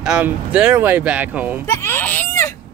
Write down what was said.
Their way back home. Ben!